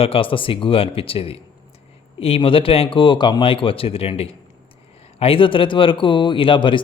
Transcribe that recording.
కాస్త సిగ్గుగా అనిపించేది. ఈ మొదటి ర్యాంకు ఒక అమ్మాయికి వచ్చేది రండి. 5వ తరగతి వరకు ఇలా.